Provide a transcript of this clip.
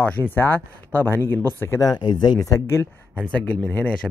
24 ساعة. طب هنيجي نبص كده إزاي نسجل. هنسجل من هنا يا شباب.